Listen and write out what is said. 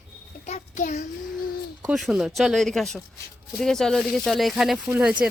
এটা কেমন? খুব সুন্দর। চলো এদিকে আসো, ওদিকে চলো, ওদিকে চলো। এখানে ফুল হয়েছে।